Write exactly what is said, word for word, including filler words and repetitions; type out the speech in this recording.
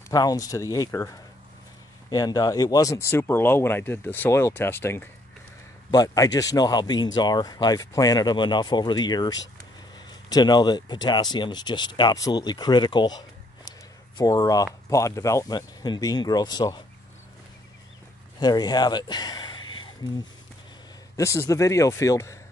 pounds to the acre. And uh, it wasn't super low when I did the soil testing, but I just know how beans are. I've planted them enough over the years to know that potassium is just absolutely critical for uh, pod development and bean growth. So there you have it. This is the video field.